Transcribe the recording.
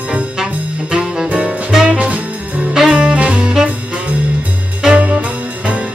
(no speech)